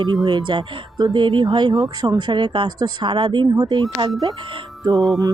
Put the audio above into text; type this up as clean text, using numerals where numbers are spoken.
হয়ে যায়। তো দেরি হয় হোক, সংসারের কাজ তো সারাদিন হতেই থাকবে। তো।